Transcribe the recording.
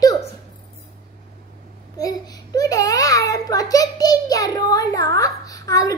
2. Today I am projecting a role of our